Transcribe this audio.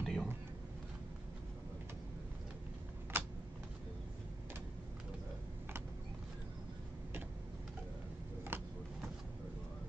Deal.